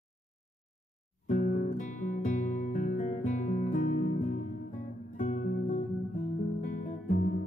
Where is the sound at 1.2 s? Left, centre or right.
Left.